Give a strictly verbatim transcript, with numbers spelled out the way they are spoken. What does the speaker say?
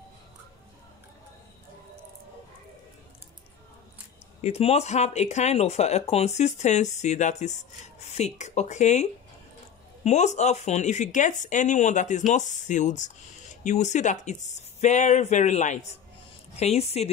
It must have a kind of a, a consistency that is thick, okay? Most often, if you get anyone that is not sealed, you will see that it's very, very light. Can you see the